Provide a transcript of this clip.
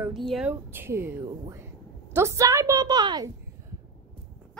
Rodeo 2. The Cyberboy!